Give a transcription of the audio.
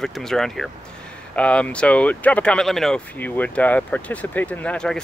Victims around here. So drop a comment, let me know if you would participate in that, or I guess.